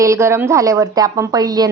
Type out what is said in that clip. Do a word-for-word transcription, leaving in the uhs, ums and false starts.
तेल गरम झाल्यावरती आपण पहिले.